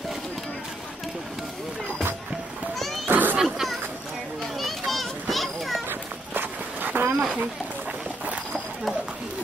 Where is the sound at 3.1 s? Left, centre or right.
Right.